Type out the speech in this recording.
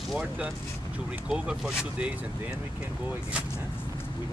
Important to recover for 2 days and then we can go again. Huh? We